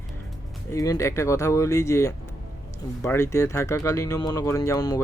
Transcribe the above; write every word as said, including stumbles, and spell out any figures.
Event একটা কথা বলি যে বাড়িতে থাকাকালীনও মনে করেন যে আমার মোবাইল।